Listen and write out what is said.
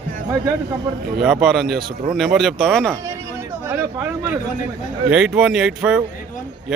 వ్యాపారం చేస్తుంటారు. నెంబర్ చెప్తావా అన్న? 8185.